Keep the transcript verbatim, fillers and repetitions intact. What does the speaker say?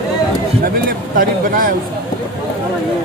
नबील ने तारीफ बनाया उसको।